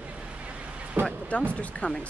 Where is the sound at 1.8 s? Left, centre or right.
Left.